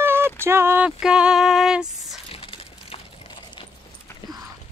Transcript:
Good job, guys.